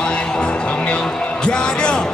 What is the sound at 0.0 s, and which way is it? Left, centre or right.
Music, left.